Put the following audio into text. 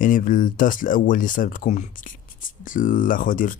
يعني بالدرس الأول اللي صايبت لكم الآخر ديال.